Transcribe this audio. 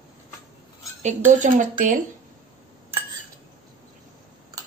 1-2 चम्मच तेल।